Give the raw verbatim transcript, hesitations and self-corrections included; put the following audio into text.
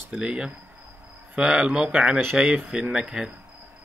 ليا. فالموقع أنا شايف انك هت.